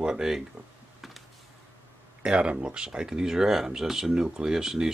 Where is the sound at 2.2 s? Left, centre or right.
Centre.